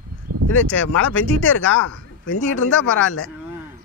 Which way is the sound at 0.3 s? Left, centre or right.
Right.